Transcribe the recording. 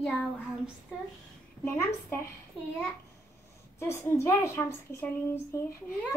Jouw hamster. Mijn hamster? Ja. Dus een dwerghamster is jouw lievelingsdier? Ja.